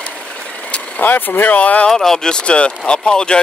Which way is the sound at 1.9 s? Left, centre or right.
Centre.